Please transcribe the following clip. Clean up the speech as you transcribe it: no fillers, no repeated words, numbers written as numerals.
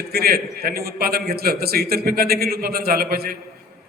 शेतकरी आहेत त्यांनी उत्पादन घेतलं तसं इतर पिकात देखील उत्पादन झालं पाहिजे.